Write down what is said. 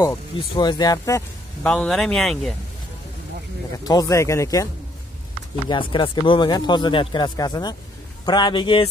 Xo'p, 100% deyapti. Ballonlar ham yangi. Toza ekan. Egasi kraska bo'lmagan, toza deyapti kraskasini. Пробег i.